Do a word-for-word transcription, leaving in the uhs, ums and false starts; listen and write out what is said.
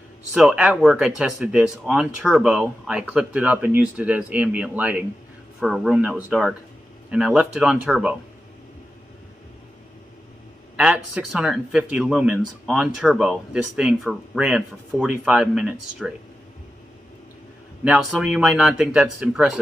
So at work, I tested this on turbo. I clipped it up and used it as ambient lighting for a room that was dark, and I left it on turbo. At six hundred fifty lumens on turbo, this thing for, ran for forty-five minutes straight. Now, some of you might not think that's impressive.